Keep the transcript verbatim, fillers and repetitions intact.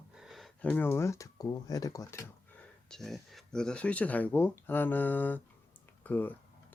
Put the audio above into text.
설명을 듣고 해야 될 것 같아요. 이제 여기다 스위치 달고 하나는 그.